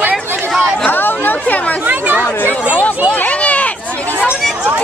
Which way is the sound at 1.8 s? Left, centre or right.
Right.